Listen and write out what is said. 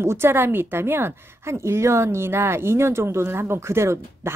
웃자람이 있다면 한 1년이나 2년 정도는 한번 그대로